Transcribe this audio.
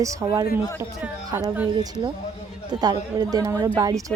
সবার মুখটা খুব খারাপ হয়ে গেছিলো। তো তারপরে দেন আমরা বাড়ি চলে।